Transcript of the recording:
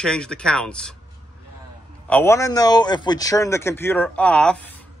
Change the counts. I want to know if we turn the computer off.